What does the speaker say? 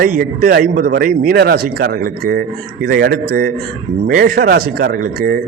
8:50 வரை மீனராசிக்காரர்களுக்கு, இதை அடுத்து மேஷ ராசிக்காரர்களுக்கு.